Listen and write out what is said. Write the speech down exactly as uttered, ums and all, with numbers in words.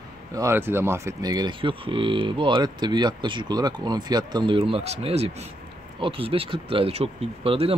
Aleti de mahvetmeye gerek yok. Ee, bu alet de bir yaklaşık olarak onun fiyatlarını da yorumlar kısmına yazayım. otuz beş kırk liraydı. Çok büyük bir para değil ama.